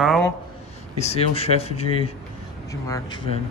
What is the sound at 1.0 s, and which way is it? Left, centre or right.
Speech, centre.